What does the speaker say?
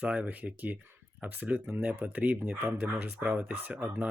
Зайвих, які абсолютно не потрібні, там, де може справитися одна.